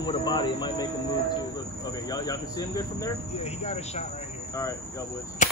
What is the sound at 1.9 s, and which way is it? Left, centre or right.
Speech, centre.